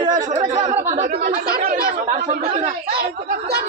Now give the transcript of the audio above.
তার সম্পত্তি না।